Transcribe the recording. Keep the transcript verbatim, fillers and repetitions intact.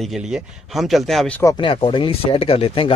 के लिए। हम चलते हैं, अब इसको अपने अकॉर्डिंगली सेट कर लेते हैं।